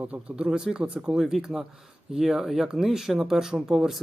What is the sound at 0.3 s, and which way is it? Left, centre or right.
Speech, centre.